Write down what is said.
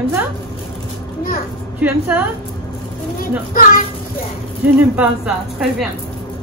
Aimes ça? Non. Tu aimes ça? Je n'aime pas ça. Je n'aime pas ça. Très bien.